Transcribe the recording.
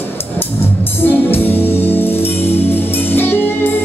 (no speech)